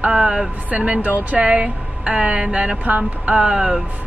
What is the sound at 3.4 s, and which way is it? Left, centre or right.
Speech, right.